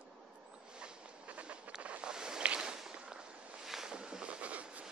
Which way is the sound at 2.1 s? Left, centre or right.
Centre.